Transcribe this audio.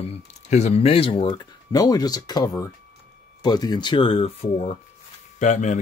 His amazing work, not only just a cover, but the interior for Batman.